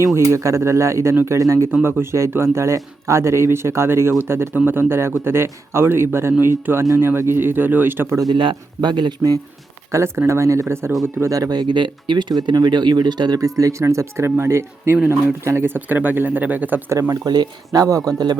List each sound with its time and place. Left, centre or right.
0.0 s speech: right
1.8 s a man's voice: right
8.8 s speech: right
9.9 s a man's voice: right
11.2 s speech: right
16.9 s speech: right
17.2 s speech: right